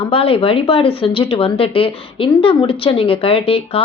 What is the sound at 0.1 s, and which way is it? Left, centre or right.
Speech, left.